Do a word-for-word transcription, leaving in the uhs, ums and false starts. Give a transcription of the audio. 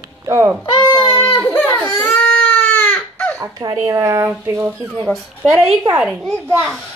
Ó, a Karen... A Karen, ela pegou aqui esse negócio. Pera aí, Karen. Me dá.